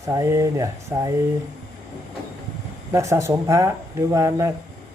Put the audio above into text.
สายเนี่ยสาย นักสะสมพระหรือว่านัก